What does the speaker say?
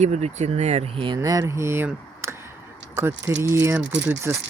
Будуть енергії, котрі будуть.